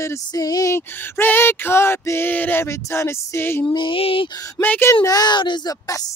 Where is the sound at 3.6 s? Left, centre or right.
Left.